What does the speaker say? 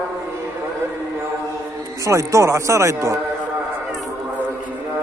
اش راهي الدور؟ عرفتها راهي الدور.